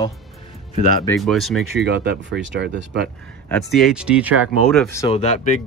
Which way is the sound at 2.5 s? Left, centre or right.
Right.